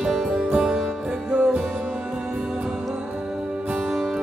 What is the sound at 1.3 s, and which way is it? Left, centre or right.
Music, right.